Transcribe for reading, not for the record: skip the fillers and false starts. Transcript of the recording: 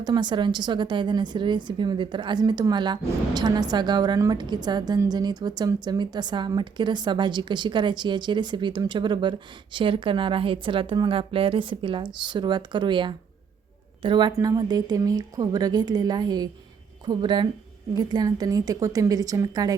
तुम्हा सर्वांचे स्वागत आहे धनश्री रेसिपीमध्ये. तर आज मी तुम्हाला छान असा गावरान मटकीचा झणझणीत व चमचमीत असा मटकी रस्सा भाजी कशी करायची याची रेसिपी तुमच्याबरोबर शेअर करणार आहे. चला तर मग आपल्या रेसिपीला सुरुवात करूया. तर वाटणामध्ये ते मी खोबरं घेतलेलं आहे. खोबरं घेतल्यानंतर इथे कोथिंबीरीच्या मी काड्या.